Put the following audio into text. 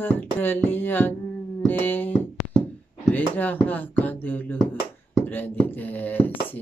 ලියන්නේ විරහ කඳුළු රැඳි දැසින්.